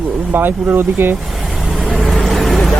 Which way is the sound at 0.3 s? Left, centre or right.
Right.